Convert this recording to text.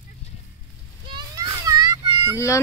ಇಲ್ಲೊಂದು.